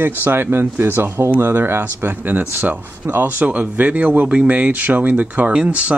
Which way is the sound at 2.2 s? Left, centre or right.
Right.